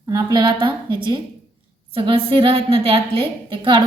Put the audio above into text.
आणि आपल्याला आता ह्याची सगळं शिरं आहेत ना ते आतले ते काढून.